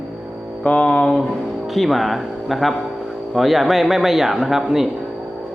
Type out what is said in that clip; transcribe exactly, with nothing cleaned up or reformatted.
กองขี้หมานะครับ ขออนุญาตไม่ไม่ไม่หยาบนะครับนี่